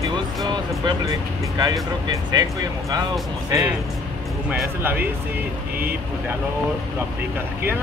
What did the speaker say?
Multiuso se puede aplicar yo creo que en seco y en mojado, como sea. Humedeces la bici y pues ya luego lo aplicas. Aquí en